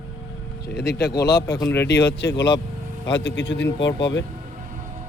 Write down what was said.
এদিকটা গোলাপ এখন রেডি হচ্ছে, গোলাপ হয়তো কিছুদিন পর পাবে।